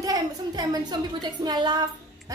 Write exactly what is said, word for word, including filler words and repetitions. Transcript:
Sometimes, sometimes when some people text me, I laugh.